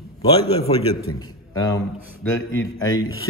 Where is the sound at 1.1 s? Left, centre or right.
Centre.